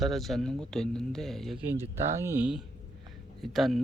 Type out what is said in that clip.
자라지 않는 것도 있는데, 여기 이제 땅이 일단.